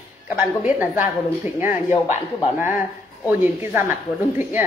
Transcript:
Các bạn có biết là da của Đồng Thịnh nhiều bạn cứ bảo là ô nhìn cái da mặt của Đông Thịnh.